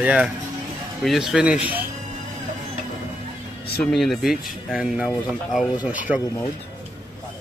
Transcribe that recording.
Yeah, we just finished swimming in the beach, and I was on struggle mode.